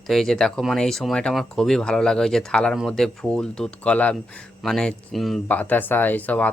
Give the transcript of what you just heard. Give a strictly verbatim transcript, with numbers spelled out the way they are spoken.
তো এই যে দেখো, মানে এই সময়টা আমার খুবই ভালো লাগে। ওই যে থালার মধ্যে ফুল, দুধ কলা, মানে বাতাসা এইসব।